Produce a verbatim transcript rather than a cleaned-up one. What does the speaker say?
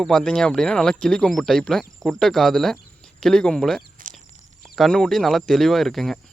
பார்த்தீங்க அப்படின்னா நல்லா கிளி கொம்பு டைப்பில், குட்டை காதில், கிளி கொம்பில் கண்ணுக்குட்டி நல்லா தெளிவாக இருக்குங்க.